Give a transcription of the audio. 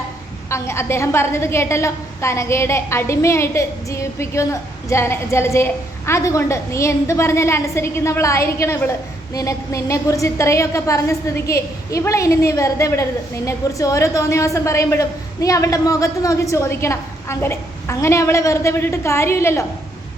അദ്ദേഹം പറഞ്ഞത് കേട്ടല്ലോ, കനകയുടെ അടിമയായിട്ട് ജീവിപ്പിക്കുമെന്ന് ജലജയെ. അതുകൊണ്ട് നീ എന്ത് പറഞ്ഞാലും അനുസരിക്കുന്നവളായിരിക്കണം ഇവള്. നിന്നെക്കുറിച്ച് ഇത്രയൊക്കെ പറഞ്ഞ സ്ഥിതിക്ക് ഇവളെ ഇനി നീ വെറുതെ വിടരുത്. നിന്നെക്കുറിച്ച് ഓരോ തോന്നിയവാസം പറയുമ്പോഴും നീ അവളുടെ മുഖത്ത് നോക്കി ചോദിക്കണം. അങ്ങനെ അവളെ വെറുതെ വിട്ടിട്ട് കാര്യമില്ലല്ലോ.